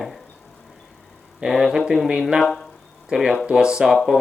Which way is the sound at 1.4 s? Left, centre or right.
Centre.